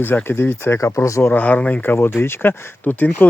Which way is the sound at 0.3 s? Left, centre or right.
Left.